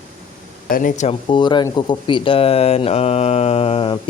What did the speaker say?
Ini campuran cocopeat dan.